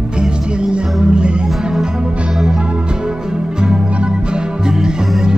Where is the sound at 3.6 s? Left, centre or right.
Centre.